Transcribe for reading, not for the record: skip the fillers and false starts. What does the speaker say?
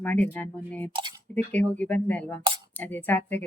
ಮಾಡಿಲ್ಲ. ನಾನು ಮೊನ್ನೆ ಇದಕ್ಕೆ ಹೋಗಿ ಬಂದೆ ಅಲ್ವಾ, ಅದೇ ಜಾತ್ರೆಗೆ.